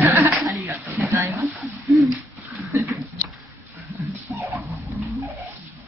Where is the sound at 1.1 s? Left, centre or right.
Right.